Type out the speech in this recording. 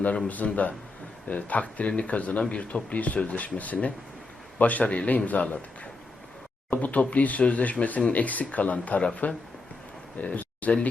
Da takdirini kazanan bir toplu iş sözleşmesini başarıyla imzaladık. Bu toplu iş sözleşmesinin eksik kalan tarafı özellikle